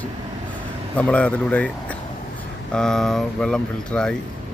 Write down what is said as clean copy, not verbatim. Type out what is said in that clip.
നമ്മൾ അതിലൂടെ വെള്ളം ഫിൽറ്ററായി.